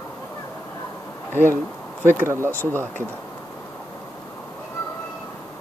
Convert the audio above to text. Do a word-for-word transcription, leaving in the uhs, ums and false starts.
هي الفكرة اللي أقصدها كده.